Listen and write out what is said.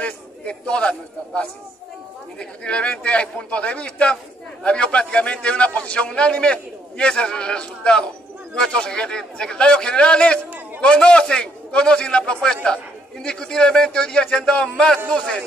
De todas nuestras bases. Indiscutiblemente hay puntos de vista, ha habido prácticamente una posición unánime y ese es el resultado. Nuestros secretarios generales conocen la propuesta. Indiscutiblemente hoy día se han dado más luces.